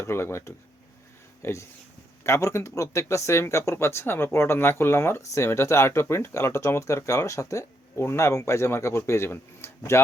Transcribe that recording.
লাগবে একটু। এই যে কাপড় কিন্তু প্রত্যেকটা সেম কাপড় পাচ্ছেন, আমরা পুরোটা না খুললাম আর সেম। এটা হচ্ছে আরেকটা প্রিন্ট, কালারটা চমৎকার কালার, সাথে ওড়না এবং পায়জামার কাপড় পেয়ে যাবেন। যা।